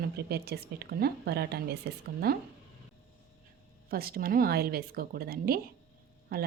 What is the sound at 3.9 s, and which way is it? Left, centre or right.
A woman's voice, right.